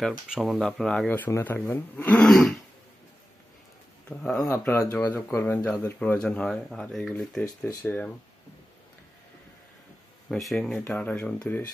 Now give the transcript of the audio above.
এটার সম্বন্ধে আপনারা আগেও শুনে থাকবেন। তো আপনারা যোগাযোগ করবেন যাদের প্রয়োজন হয়। আর এগুলি 23 23 AM machine, এটা 28 29।